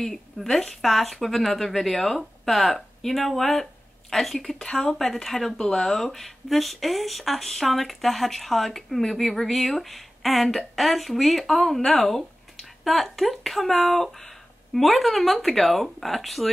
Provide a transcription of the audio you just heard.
This fast with another video, but you know what? As you could tell by the title below, this is a Sonic the Hedgehog movie review, and as we all know, that did come out more than a month ago, actually.